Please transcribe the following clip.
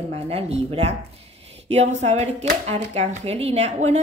Semana Libra. Y vamos a ver qué Arcangelina. Bueno,